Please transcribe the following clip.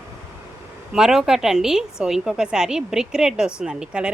మరొకటండి. So ఇంకొక sari brick red వస్తుందండి. Colour.